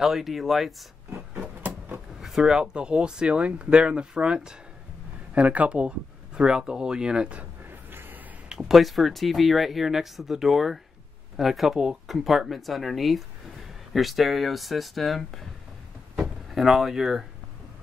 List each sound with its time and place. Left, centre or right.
0.0 s speech: centre
1.3 s a sound: centre
2.1 s speech: centre
7.9 s a sound: right
8.5 s speech: centre
16.2 s drawer open or close: centre